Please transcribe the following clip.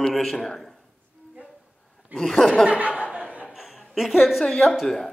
Missionary. Yep. He can't say yep to that.